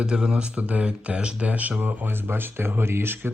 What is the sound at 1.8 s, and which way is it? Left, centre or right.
Speech, right.